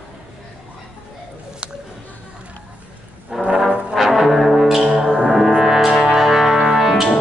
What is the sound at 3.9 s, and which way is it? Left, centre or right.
Music, centre.